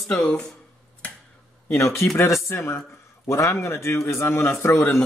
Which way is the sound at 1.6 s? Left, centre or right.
Left.